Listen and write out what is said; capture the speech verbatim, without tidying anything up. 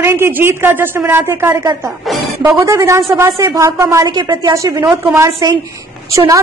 सोरेन की जीत का जश्न मनाते कार्यकर्ता। बगोदर विधानसभा से भाकपा माले के प्रत्याशी विनोद कुमार सिंह चुनाव।